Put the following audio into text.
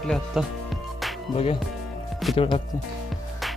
आत्ता बघूया किती वेळ लागतो.